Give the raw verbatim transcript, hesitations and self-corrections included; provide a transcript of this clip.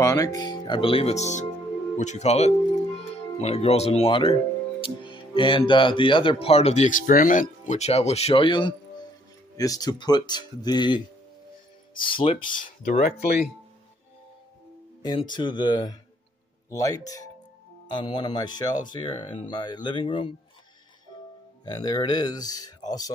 I believe it's what you call it when it grows in water. And uh, the other part of the experiment, which I will show you, is to put the slips directly into the light on one of my shelves here in my living room. And there it is. Also.